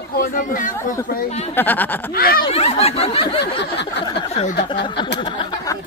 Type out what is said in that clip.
Corner, we're praying. Soda ka.